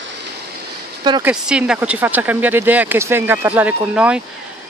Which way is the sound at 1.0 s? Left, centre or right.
Centre.